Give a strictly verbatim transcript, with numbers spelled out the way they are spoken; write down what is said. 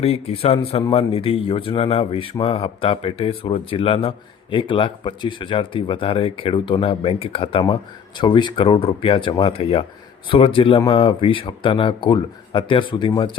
કિસાન સન્માન નિધિ યોજનાના વીસમા હપ્તા પેટે સુરત જિલ્લાના એક લાખ પચીસ હજારથી વધારે ખેડૂતોના બેંક ખાતામાં છવ્વીસ કરોડ રૂપિયા જમા થયા. સુરત જિલ્લામાં વીસ હપ્તાના કુલ અત્યાર સુધીમાં.